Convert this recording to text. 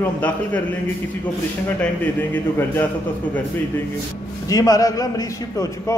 हम दाखिल कर लेंगे, किसी को ऑपरेशन का टाइम दे देंगे, जो घर जा सकता है उसको घर भेज देंगे। जी हमारा अगला मरीज़ शिफ्ट हो चुका।